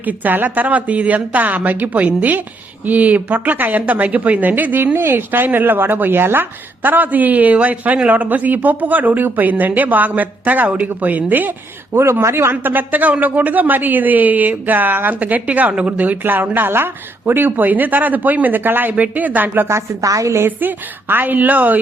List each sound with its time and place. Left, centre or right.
0.0 s speech: right
12.2 s speech: right
19.6 s a woman's voice: right
20.1 s a woman's voice: right
20.4 s a woman's voice: right